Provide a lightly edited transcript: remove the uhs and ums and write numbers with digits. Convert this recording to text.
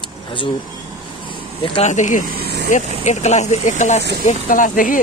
हजुर, एक क्लासदेखि।